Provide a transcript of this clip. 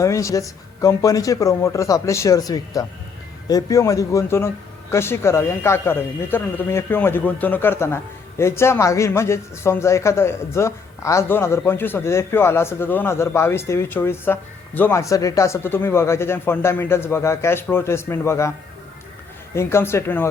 नवीन shares कंपनीचे promoters आपले shares विकतात. एफपीओमध्ये गुंतवणूक कशी करावी आणि का करावी? मित्रांनो, तुम्ही एफपीओमध्ये गुंतवणूक करताना याच्या मागील, म्हणजे समजा एखादा जर आज 2025मध्ये एफपीओ आला असेल, तर 2022, 23, 24चा जो मागचा डेटा असेल तो तुम्ही बघा. त्याच्या फंडामेंटल्स बघा, cash flow statement बघा, इन्कम स्टेटमेंट बघा.